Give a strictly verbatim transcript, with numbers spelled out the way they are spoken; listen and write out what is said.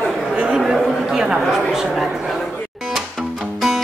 Δηλαδή με εκεί αγάπη προς.